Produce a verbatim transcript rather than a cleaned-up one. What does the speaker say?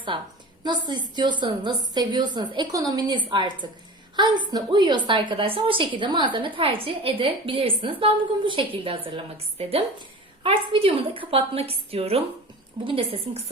Nasıl istiyorsanız, nasıl seviyorsanız, ekonominiz artık hangisine uyuyorsa arkadaşlar o şekilde malzeme tercih edebilirsiniz. Ben bugün bu şekilde hazırlamak istedim. Artık videomu da kapatmak istiyorum. Bugün de sesim kısıldı.